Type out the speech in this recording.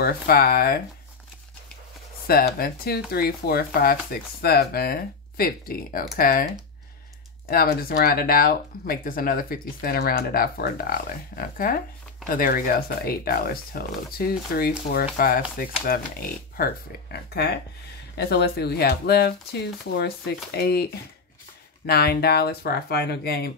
4, 5, 7, 2, 3, 4, 5, 6, 7, 50, okay? And I'm gonna just round it out, make this another 50 cent and round it out for $1, okay? So there we go, so $8 total. 2, 3, 4, 5, 6, 7, 8, perfect, okay? And so let's see what we have left. 2, 4, 6, 8, $9 for our final game.